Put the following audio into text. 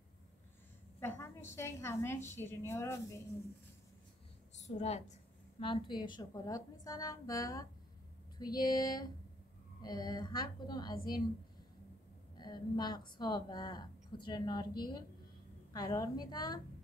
به همین شکل همه شیرینی ها رو به این صورت من توی شکلات می‌زنم و توی هر کدوم از این مغزها و پودر نارگیل قرار می‌دم.